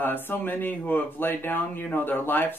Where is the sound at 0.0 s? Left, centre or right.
Left.